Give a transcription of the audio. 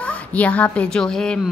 यहाँ पे जो है।